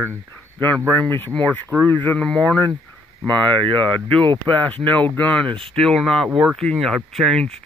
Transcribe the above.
And gonna bring me some more screws in the morning. My Duofast nail gun is still not working. I've changed